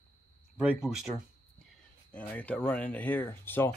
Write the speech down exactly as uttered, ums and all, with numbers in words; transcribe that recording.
brake booster, and I get that running into here. So.